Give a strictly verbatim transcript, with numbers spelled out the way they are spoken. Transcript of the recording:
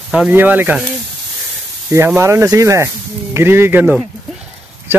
हम ये वाले का, ये हमारा नसीब है गिरी हुई गंदम।